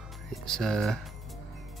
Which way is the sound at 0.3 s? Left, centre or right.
Centre.